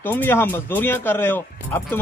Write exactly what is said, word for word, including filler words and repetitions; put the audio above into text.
तुम यहाँ मजदूरियां कर रहे हो, अब तुम।